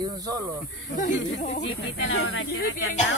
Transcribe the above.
Un solo. Chiquita la borrachera que andaba.